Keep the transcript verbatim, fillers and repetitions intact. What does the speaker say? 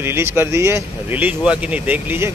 Release कर दीजिए। Release हुआ कि नहीं देख लीजिए।